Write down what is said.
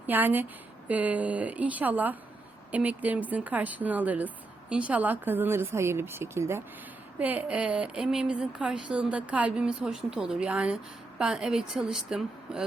Yani inşallah emeklerimizin karşılığını alırız. İnşallah kazanırız hayırlı bir şekilde. Ve emeğimizin karşılığında kalbimiz hoşnut olur. Yani ben evet çalıştım.